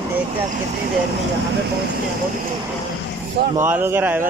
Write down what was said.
देखते हैं कितनी देर में यहाँ पे पहुँचते हैं, वो भी देखते हैं। माल वगैरह।